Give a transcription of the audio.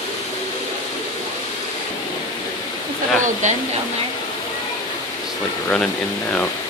There's a little den down there. Just running in and out.